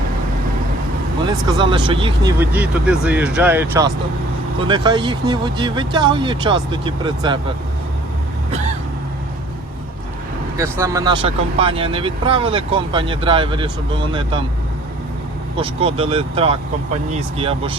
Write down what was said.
Вони сказали, що їхній водій туди заїжджає часто. То нехай їхній водій витягує часто ті прицепи. Таке ж саме наша компанія не відправили company driver ів, щоб вони там пошкодили truck компанійський або.